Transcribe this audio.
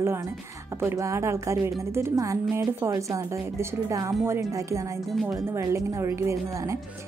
വെള്ളമാണ്. അപ്പോൾ ഒരുപാട് ആൾക്കാർ വരുന്നുണ്ട്. ഇതൊരു മാൻമേഡ് ഫോൾസ് ആണ് കേട്ടോ. ഏകദേശം ഒരു ഡാം പോലെ ഉണ്ടാക്കിയതാണ്. അതിന്റെ മുകളിൽ നിന്ന് വെള്ളം ഇങ്ങനെ ഒഴുകി വരുന്നതാണ്.